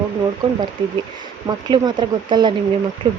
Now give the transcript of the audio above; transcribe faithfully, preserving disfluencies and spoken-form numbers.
ಹೋಗಿ ನೋಡ್ಕೊಂಡು ಬರ್ತಿದ್ವಿ. ಮಕ್ಕಳು ಮಾತ್ರ ಗೊತ್ತಲ್ಲ ನಿಮಗೆ, ಮಕ್ಕಳು.